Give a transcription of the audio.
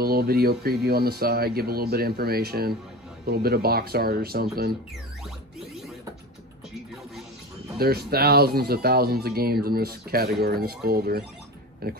A little video preview on the side, give a little bit of information, a little bit of box art or something. There's thousands and thousands of games in this category, in this folder. And of